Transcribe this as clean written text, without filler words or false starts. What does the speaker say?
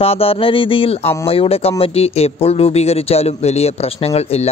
സാധാരണ രീതിയിൽ അമ്മയുടെ കമ്മിറ്റി എപ്പോൾ രൂപീകരിച്ചാലും വലിയ പ്രശ്നങ്ങൾ ഇല്ല.